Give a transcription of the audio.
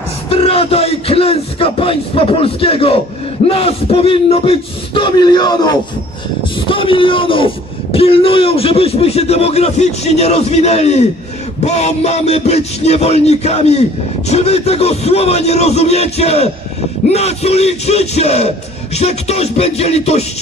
Zdrada i klęska państwa polskiego! Nas powinno być 100 milionów! 100 milionów! Pilnują, żebyśmy się demograficznie nie rozwinęli, bo mamy być niewolnikami. Czy wy tego słowa nie rozumiecie? Na co liczycie? Że ktoś będzie litościwy?